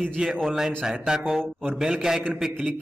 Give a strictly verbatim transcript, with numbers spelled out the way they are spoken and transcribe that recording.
कीजिए ऑनलाइन सहायता को और बेल के आइकन पे क्लिक।